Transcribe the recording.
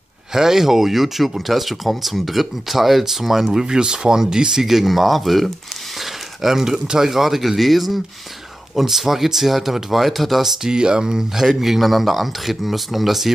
Hey ho YouTube und herzlich willkommen zum dritten Teil zu meinen Reviews von DC gegen Marvel. Dritten Teil gerade gelesen. Und zwar geht's hier halt damit weiter, dass die Helden gegeneinander antreten müssen, um das